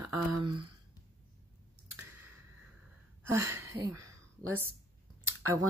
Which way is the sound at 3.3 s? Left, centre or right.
Centre.